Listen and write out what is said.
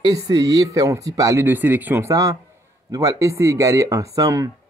Eseye fè yon ti pale de seleksyon sa. Nou pral eseye gade ansanm.